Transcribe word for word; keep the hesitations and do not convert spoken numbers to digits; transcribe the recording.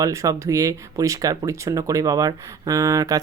সব ধুয়ে পরিষ্কার পরিচ্ছন্ন করে বাবার কাছে।